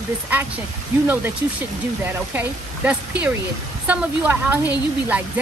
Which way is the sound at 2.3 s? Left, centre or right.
Centre.